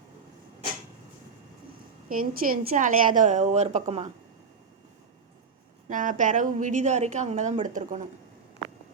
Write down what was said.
எந்திச்சு எந்திச்சு அலையாத ஒவ்வொரு பக்கமாக. நான் பிறவு விடித வரைக்கும் அங்கே தான் படுத்திருக்கணும்.